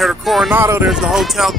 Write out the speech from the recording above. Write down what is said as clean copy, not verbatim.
Here to Coronado, there's the Hotel.